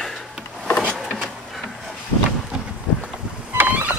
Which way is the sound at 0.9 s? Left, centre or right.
Centre.